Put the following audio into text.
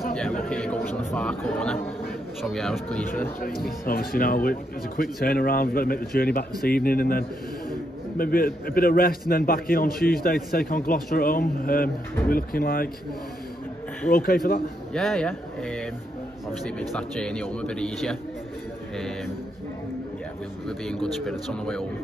Yeah, look, here goes in the far corner. So yeah, I was pleased with it. Obviously now it's a quick turnaround. We've got to make the journey back this evening and then maybe a bit of rest and then back in on Tuesday to take on Gloucester at home. We're looking like we're okay for that? Yeah. Obviously it makes that journey home a bit easier. Yeah, we'll be in good spirits on the way home.